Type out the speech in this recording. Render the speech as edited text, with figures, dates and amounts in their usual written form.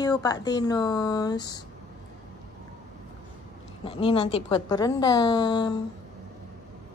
You, Pak Tinus. Nah, ini nanti buat berendam.